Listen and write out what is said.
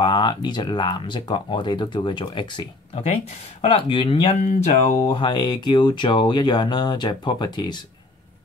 呢隻藍色角我哋都叫佢做 X。OK，好啦，原因就係叫做一樣啦，就係 properties。